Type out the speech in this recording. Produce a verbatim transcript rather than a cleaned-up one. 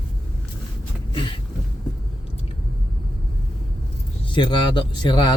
Sirado, sirado.